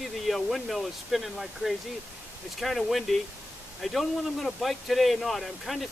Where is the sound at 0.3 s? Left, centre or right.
Centre.